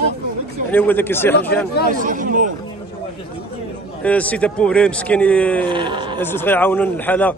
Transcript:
يعني هو ذاك السي حنجان. السيد pauvre مسكين، عزيز غيعاونون الحالة.